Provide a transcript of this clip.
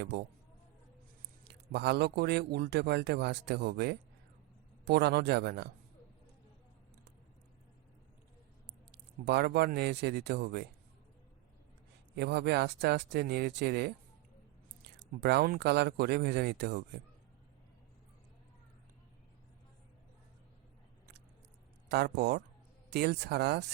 নেব। ভালো করে উল্টে পাল্টে ভাজতে হবে, পোড়ানো যাবে না। বারবার নেড়ে চেড়ে দিতে হবে। এভাবে আস্তে আস্তে নেড়ে চেড়ে ব্রাউন কালার করে ভেজে নিতে হবে। তারপর তেল ছাড়া।